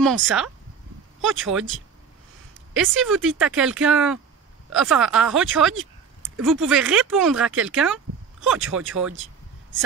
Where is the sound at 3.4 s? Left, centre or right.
Centre.